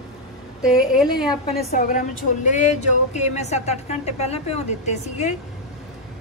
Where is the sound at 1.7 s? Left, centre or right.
Left.